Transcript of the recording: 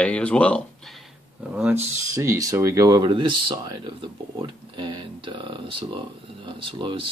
As well. Well, let's see. So we go over to this side of the board, and Solozzo